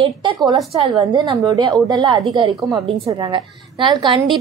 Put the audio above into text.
கெட்ட கொலஸ்ட்ரால் வந்து நம்மளுடைய உடலை அதிகரிக்கும் அப்படின்னு சொல்கிறாங்க. அதனால் கண்டிப்பாக.